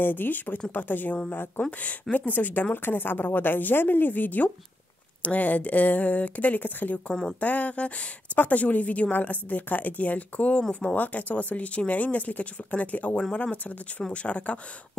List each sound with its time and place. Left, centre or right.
0.0 s a woman's voice: left